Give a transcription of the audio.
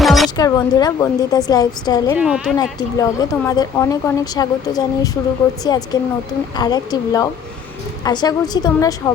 নমস্কার বন্ধুরা, বন্দিতাস লাইফস্টাইলের নতুন একটি ব্লগে তোমাদের অনেক অনেক স্বাগত জানিয়ে শুরু করছি আজকের নতুন আর একটি ব্লগ। আশা করছি তোমরা সবাই।